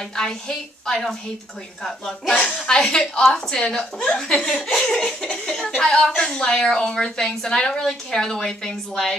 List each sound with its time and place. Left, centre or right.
0.1 s a woman's voice: centre
4.4 s a woman's voice: left
7.8 s a woman's voice: centre